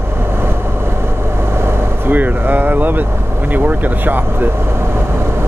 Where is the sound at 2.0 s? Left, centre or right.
Right.